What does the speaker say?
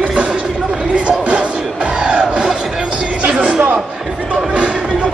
He's a star.